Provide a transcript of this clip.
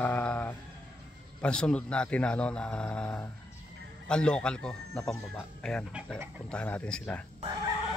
Pansunod natin na ano na pan-local ko na pambaba. Ayan, puntahan natin sila.